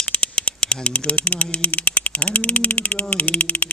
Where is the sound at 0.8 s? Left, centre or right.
Left.